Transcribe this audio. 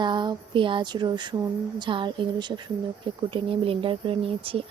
পেঁয়াজ, রসুন, ঝাল এগুলো সব সুন্দর করে কুটে নিয়ে ব্লেন্ডার করে নিয়েছি।